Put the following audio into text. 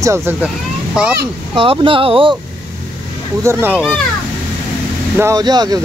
चल सकता। आप नहाओ, उधर नहाओ, नहाओ जाके।